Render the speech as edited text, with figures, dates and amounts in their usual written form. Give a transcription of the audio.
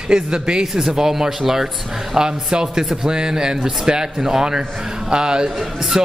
Is the basis of all martial arts, self-discipline and respect and honor. So.